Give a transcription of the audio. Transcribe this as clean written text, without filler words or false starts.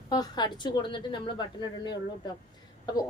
അടിച്ചു കൊടുത്തിട്ട് നമ്മൾ ബട്ടൺ ഇടണേ ഉള്ളൂ കേട്ടോ. അപ്പോൾ.